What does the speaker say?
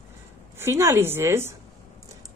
Finalizez.